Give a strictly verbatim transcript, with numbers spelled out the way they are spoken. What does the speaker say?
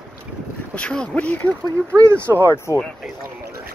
What's wrong? What are you, what are you breathing so hard for?